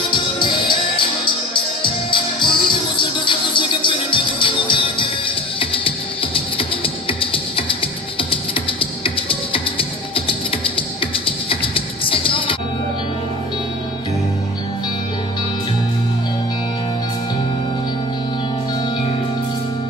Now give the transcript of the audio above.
Se toma.